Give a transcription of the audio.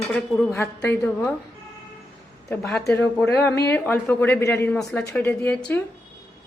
করে পুরো ভাতটাই দেবো। তো ভাতের ওপরেও আমি অল্প করে বিরিয়ানির মশলা ছড়িয়ে দিয়েছি।